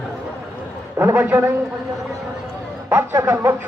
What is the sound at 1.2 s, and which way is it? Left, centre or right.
Speech, right.